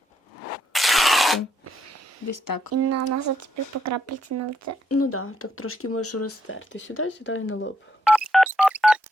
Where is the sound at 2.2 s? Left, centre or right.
Left.